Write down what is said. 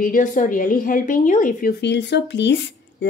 Videos are really helping you. If you feel so, please